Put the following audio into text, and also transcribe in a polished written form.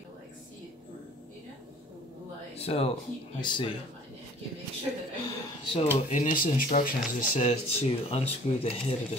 So let's see. So in this instructions, it says to unscrew the head of the